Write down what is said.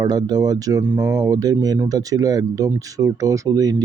Order দেওয়ার জন্য। ওদের মেনুটা ছিল একদম ছোট, শুধু।